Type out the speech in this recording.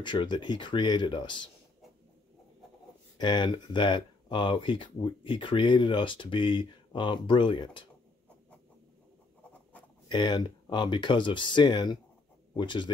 That he created us, and that he created us to be brilliant. And because of sin, which is the